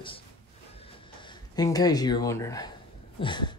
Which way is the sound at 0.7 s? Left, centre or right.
Centre.